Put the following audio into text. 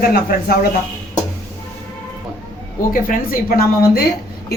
Friends, அவ்வளோதான். Okay friends, இப்போ நம்ம வந்து